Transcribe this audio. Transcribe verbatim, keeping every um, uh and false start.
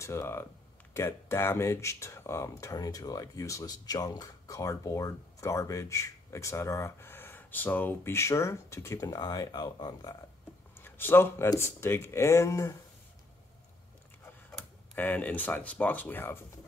to uh, get damaged, um, turn into like useless junk, cardboard, garbage, et cetera. So be sure to keep an eye out on that. So let's dig in. And inside this box we have